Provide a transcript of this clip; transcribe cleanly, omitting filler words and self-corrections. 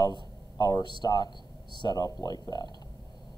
Our stock set up like that.